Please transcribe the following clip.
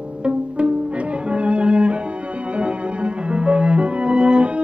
(no speech)